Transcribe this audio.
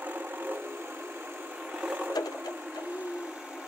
(no speech)